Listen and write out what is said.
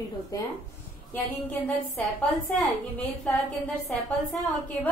होते हैं, यानी इनके अंदर सेपल्स हैं, ये मेल फ्लावर के अंदर सेपल्स हैं और केवल।